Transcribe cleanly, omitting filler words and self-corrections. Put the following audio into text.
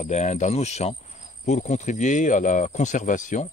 Dans nos champs pour contribuer à la conservation.